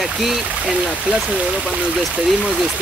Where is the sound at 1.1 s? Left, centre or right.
Right.